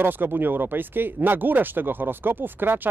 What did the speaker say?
Horoskop Unii Europejskiej. Na górę tego horoskopu wkracza